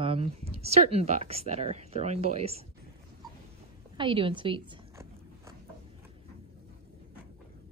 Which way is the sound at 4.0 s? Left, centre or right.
Centre.